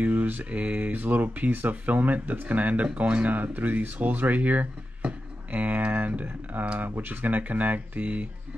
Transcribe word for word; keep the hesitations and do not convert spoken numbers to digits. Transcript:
Use a little piece of filament that's gonna end up going uh, through these holes right here, and uh, which is gonna connect the